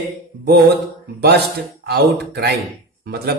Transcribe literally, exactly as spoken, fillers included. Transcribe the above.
Both burst out crying, मतलब।